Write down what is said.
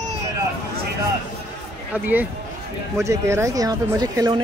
अब ये मुझे कह रहा है कि यहाँ पे मुझे खिलौने।